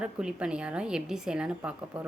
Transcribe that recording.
குழி பணியாரம் எப்படி செய்யலான்னு பார்க்க போகிறோம்.